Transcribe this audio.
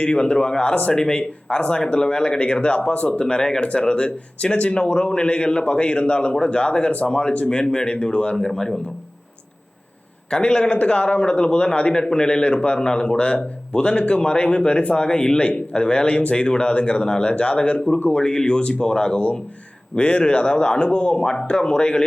வந்துருவாங்க. அரசடிமை, அரசாங்கத்தில் வேலை கிடைக்கிறது, அப்பா சொத்து நிறைய கிடைச்சிடுறது, சின்ன சின்ன உறவு நிலைகளில் பகை இருந்தாலும் கூட ஜாதகர் சமாளித்து மேன்மை அடைந்து விடுவாருங்கிற மாதிரி வந்துடும். கன்னிலகணத்துக்கு 6ஆம் இடத்துல புதன் அதிநட்பு நிலையில் இருப்பார்னாலும் கூட புதனுக்கு மறைவு பெருசாக இல்லை, அது வேலையும் செய்து விடாதுங்கிறதுனால ஜாதகர் குறுக்கு வழியில் யோசிப்பவராகவும் வேறு அதாவது அனுபவம் அற்ற முறைகளில்.